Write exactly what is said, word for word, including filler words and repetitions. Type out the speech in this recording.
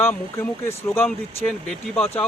মুখে মুখে স্লোগান দিচ্ছেন বেটি বাঁচাও।